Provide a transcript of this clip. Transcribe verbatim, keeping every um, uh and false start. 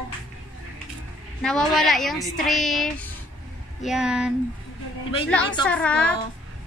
Nawawala yung stress. Yan. Diba yung Wala, ang sarap. detox ko?